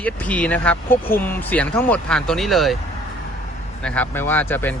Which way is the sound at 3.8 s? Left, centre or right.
Centre.